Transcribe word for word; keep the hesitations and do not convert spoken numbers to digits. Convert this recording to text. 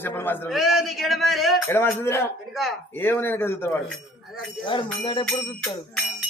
చెప్పండి మాస్టర్. ఏ నీకు ఎడమారి? ఎడమాసిందిరా? వెనుక. ఏమో నేను కదుగుతాడు వాడు. వాడు ముందటెప్పుడు చూస్తాడు.